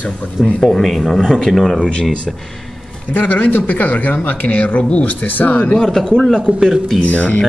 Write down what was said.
Un po' meno, no? Che non arrugginisse. Ed era veramente un peccato perché erano macchine robuste, sane. Oh, guarda, con la copertina. Sì,